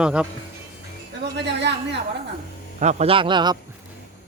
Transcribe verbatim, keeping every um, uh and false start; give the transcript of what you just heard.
น้องครับ ไปเบิ่งก็เจ้าย่างเนื้อบ่ทั้งนั้น ครับเขาย่างแล้วครับ